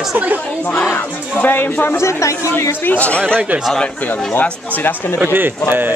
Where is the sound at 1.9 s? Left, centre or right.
Left.